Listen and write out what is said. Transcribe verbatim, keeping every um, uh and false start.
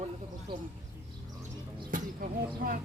ท่านผู้ชม ที่เขาโหมาก.